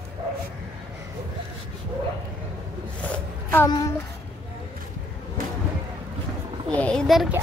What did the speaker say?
ये इधर क्या?